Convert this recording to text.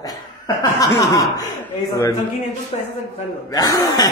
Son 500 pesos el saludo.